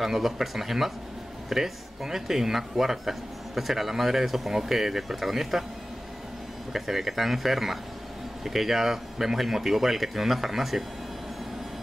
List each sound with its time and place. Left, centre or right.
0.0 s speech: centre
6.7 s speech: centre